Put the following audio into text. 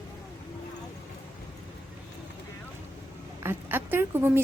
At after ko.